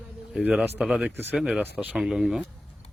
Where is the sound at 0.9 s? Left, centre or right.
Right.